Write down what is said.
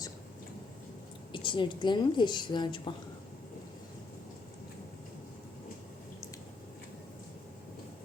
İçeriklerini mi değişti acaba?